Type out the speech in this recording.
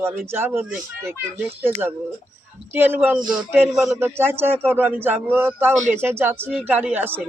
আমি যাবো দেখতে, একটু দেখতে যাবো। ট্রেন বন্ধ, ট্রেন বন্ধ, তো চাই চাই করো, আমি যাবো। তাহলে এসে যাচ্ছি, গাড়ি আসে।